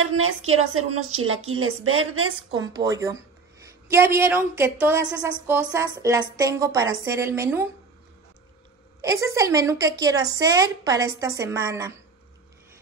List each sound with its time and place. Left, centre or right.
0.0 s a woman's voice: right
2.5 s a woman's voice: centre
9.0 s a woman's voice: centre